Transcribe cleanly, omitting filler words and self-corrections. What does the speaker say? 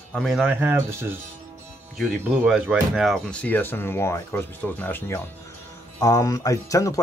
I mean, I have, this is Judy Blue Eyes right now from CSNY, Crosby, Stills, Nash and Young. I tend to play